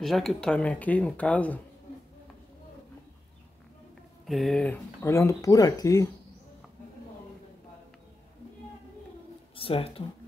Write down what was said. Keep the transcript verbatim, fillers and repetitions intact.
Já que o timer aqui, no caso, é, olhando por aqui, certo?